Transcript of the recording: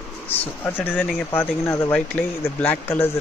So அடுத்த design நீங்கள் பார்த்தீங்கன்னா அது ஒயிட்லேயே இது பிளாக் கலர்ஸ்.